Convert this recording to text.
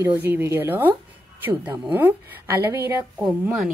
ఈరోజు ఈ వీడియోలో చూద్దాము. అలవీరా కొమ్మని.